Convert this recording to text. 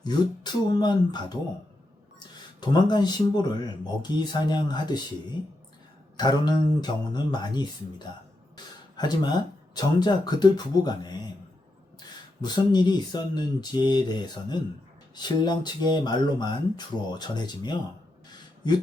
유튜브만 봐도 도망간 신부를 먹이 사냥하듯이 다루는 경우는 많이 있습니다. 하지만 정작 그들 부부간에 무슨 일이 있었는지에 대해서는 신랑 측의 말로만 주로 전해지며,